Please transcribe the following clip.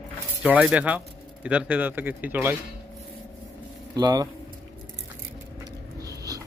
चौड़ाई दिखाओ, इधर से इधर तक इसकी चौड़ाई। ला।